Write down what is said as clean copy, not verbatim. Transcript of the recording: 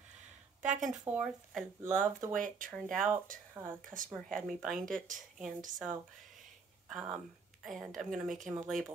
Back and forth. I love the way it turned out. The customer had me bind it, and so, and I'm going to make him a label.